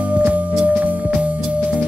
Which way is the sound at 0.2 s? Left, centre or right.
Right.